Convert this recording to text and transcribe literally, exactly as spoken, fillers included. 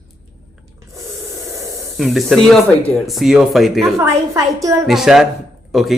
CO ഫൈറ്റുകൾ. CO ഫൈറ്റുകൾ. ഫൈറ്റുകൾ. Nishan, okay.